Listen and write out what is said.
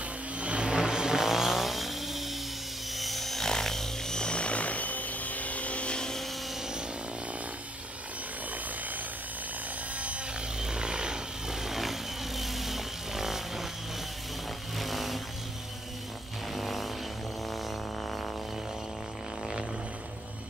(no speech)